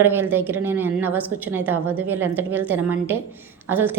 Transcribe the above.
ఇక్కడ వీళ్ళ దగ్గర నేను ఎన్ని అవర్స్ కూర్చొని అయితే అవ్వదు. వీళ్ళు ఎంతటి వీళ్ళు తినమంటే అసలు.